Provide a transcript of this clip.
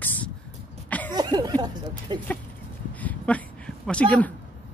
Masih gana.